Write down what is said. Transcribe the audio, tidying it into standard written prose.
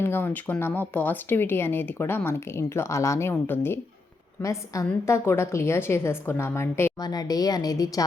ఉంచుకున్నామో positivity అనేది కూడా మనకి ఇంట్లో అలానే ఉంటుంది. మెస్ అంతా కూడా క్లియర్ చేసేసుకున్నామంటే మన డే అనేది చాలా.